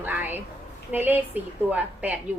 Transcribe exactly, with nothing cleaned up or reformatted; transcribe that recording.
ไร ในเลขสี่ตัวแปดอยู่